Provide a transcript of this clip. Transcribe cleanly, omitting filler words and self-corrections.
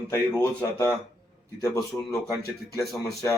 ताई रोज आता तिथे बसून लोकांच्या तिथल्या समस्या.